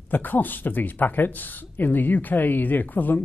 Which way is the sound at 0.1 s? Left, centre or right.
Left.